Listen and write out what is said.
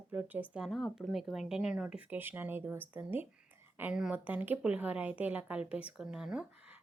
Upload చేస్తానో అప్పుడు మీకు వెంటనే నోటిఫికేషన్ అనేది వస్తుంది. అండ్ మొత్తానికి పులిహోర అయితే ఇలా కలిపేసుకున్నాను.